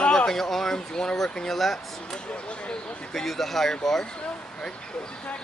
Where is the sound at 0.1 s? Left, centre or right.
Centre.